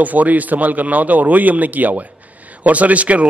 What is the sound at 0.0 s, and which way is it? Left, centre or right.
A man's voice, right.